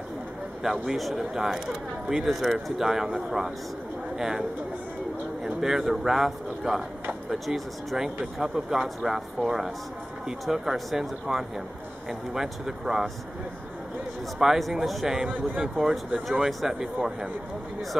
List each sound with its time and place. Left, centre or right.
0.6 s speech: centre
14.4 s speech: centre
15.2 s speech: right
15.6 s speech: centre
16.3 s speech: centre